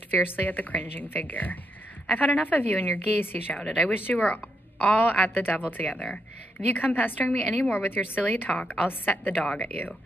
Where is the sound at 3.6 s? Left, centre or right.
Centre.